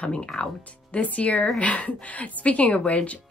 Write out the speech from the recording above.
Coming out this year. Speaking of which,